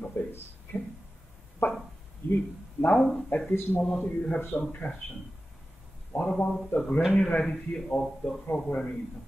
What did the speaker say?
Interface. Okay? But you now at this moment you have some question. What about the granularity of the programming interface?